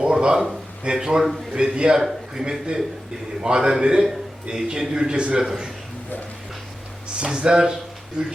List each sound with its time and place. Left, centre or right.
0.1 s a sound: centre
0.9 s a man's voice: centre
2.0 s a man's voice: centre
2.4 s a man's voice: centre
7.2 s a man's voice: right